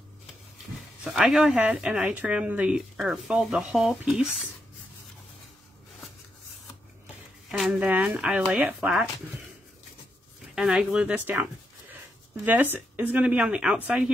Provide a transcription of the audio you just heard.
So I go ahead and I trim the, or fold the whole piece, and then I lay it flat and I glue this down. This is going to be on the outside here.